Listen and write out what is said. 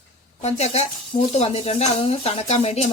കൊഞ്ചൊക്കെ മൂത്ത് വന്നിട്ടുണ്ട്. അതൊന്ന് തണുക്കാൻ വേണ്ടി.